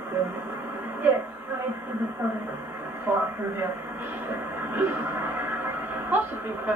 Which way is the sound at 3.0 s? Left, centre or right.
Right.